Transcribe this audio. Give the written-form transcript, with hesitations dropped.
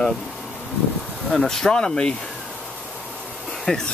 An astronomy, it's